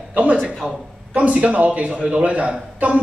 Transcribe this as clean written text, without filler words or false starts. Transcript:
咁啊直頭今時今日我技術去到咧就係今。